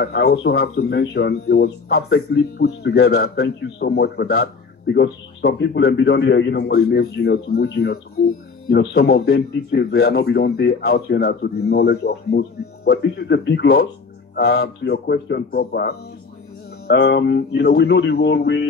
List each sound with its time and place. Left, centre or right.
0.0 s speech: left